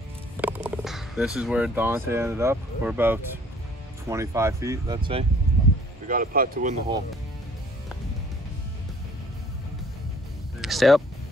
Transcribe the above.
This is where Dante ended up. We're about 25 feet, let's say. We got a putt to win the hole. Stay up.